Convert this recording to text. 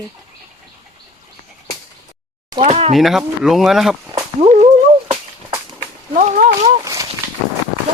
ว้าว นี่นะครับ ลงแล้วนะครับ ลูลูลูลงลงลง